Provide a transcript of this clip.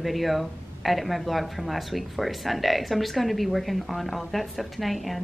Video, edit my vlog from last week for Sunday. So I'm just going to be working on all of that stuff tonight and